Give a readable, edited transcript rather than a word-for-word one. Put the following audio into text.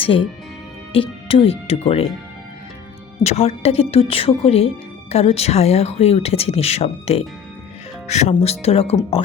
একটু একটু করে। ঝড়টাকে তুচ্ছ করে কারো ছায়া হয়ে উঠেছে নিঃশব্দে। সমস্ত রকম।